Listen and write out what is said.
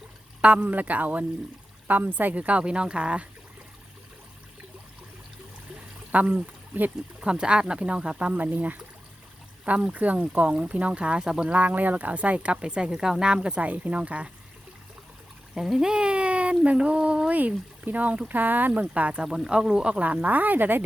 ปั๊มแล้วก็เอาอันปั๊มใส่คือเก่าพี่น้องค่ะ ปั๊มเฮ็ดความสะอาดเนาะพี่น้องค่ะปั๊มอันนี้นะ ปั๊มเครื่องกรองพี่น้องค่ะสาบนล่างแล้วแล้วก็เอาใส่กลับไปใส่คือเก่าน้ำก็ใส่พี่น้องค่ะ แต่แน่นๆเบิ่งโดยพี่น้องทุกท่านเบิ่งป่าสาบนออกลูออกหลานหลายแล้วได้